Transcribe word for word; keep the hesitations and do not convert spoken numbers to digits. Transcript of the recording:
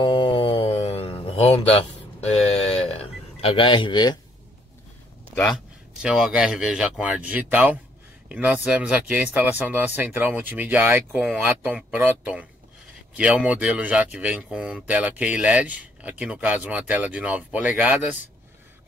Um Honda é, H R V, tá? Esse é o H R V já com ar digital. E nós fizemos aqui a instalação da central multimídia Icom Atom Proton, que é o modelo já que vem com tela Q L E D, aqui no caso uma tela de nove polegadas.